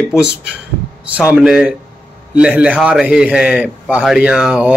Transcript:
पुष्प सामने लहलहा रहे हैं पहाड़ियां।